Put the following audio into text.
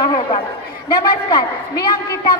होगा. नमस्कार, मी अंकिता.